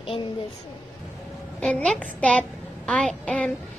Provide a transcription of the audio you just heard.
In this. And next step, I am